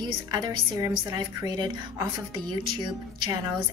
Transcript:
Use other serums that I've created off of the YouTube channels.